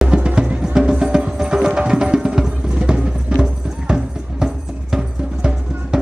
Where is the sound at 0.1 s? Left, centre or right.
Centre.